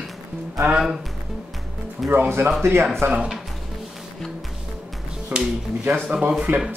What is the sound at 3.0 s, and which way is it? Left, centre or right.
Speech, right.